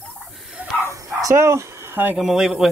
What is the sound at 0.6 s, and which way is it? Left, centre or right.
Bow-wow, right.